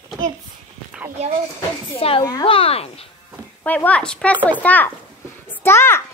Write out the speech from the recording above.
It's yellow. So one. Wait, watch. Presley, stop. Stop.